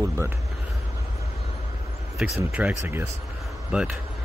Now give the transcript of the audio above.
But fixing the tracks, I guess. But